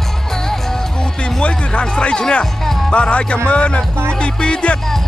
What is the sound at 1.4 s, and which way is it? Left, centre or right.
Music, left.